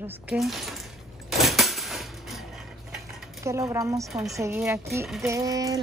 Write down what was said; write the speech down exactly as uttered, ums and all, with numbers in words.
¿Qué, qué logramos conseguir aquí de